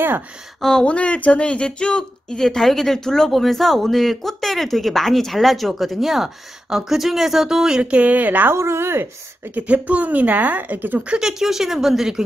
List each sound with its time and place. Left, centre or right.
0.6 s speech: centre
0.8 s speech: left; by 7.8 s centre
7.8 s a woman's voice: right
8.5 s speech: right
9.6 s a woman's voice: right
11.1 s speech: centre